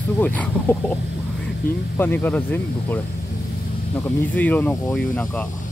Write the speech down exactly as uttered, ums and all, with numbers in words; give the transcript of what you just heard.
すごいな。インパネから全部これ、なんか水色のこういうなんか。